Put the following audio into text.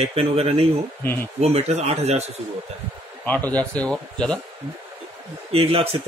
Back pain वगैरह नहीं हो, वो मैट्रेस 8,000 से शुरू होता है। 8,000 से और ज़्यादा? 1 लाख।